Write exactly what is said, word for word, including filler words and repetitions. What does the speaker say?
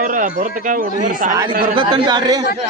ಬರ್ತಕ ಹುಡುಗರು. ಸಾಲಿಗೆ ಬರ್ಬೇಕಂತ ಬ್ಯಾಡ್ರಿ.